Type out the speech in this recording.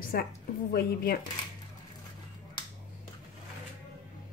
Ça, vous voyez bien.